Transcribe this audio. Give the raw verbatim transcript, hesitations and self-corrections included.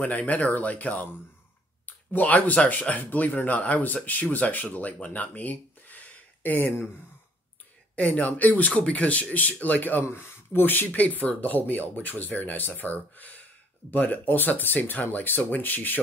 When I met her, like, um, well, I was actually, believe it or not, I was, she was actually the late one, not me. And, and, um, it was cool because she, she, like, um, well, she paid for the whole meal, which was very nice of her. But also at the same time, like, so when she showed